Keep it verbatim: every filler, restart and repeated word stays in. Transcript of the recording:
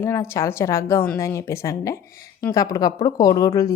నాకు చాలా చిరాగ్గా ఉందని చెప్పేసి అంటే ఇంకా అప్పటికప్పుడు కోడిగుడ్లు.